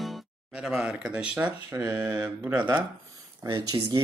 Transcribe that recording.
Merhaba arkadaşlar. Burada çizgi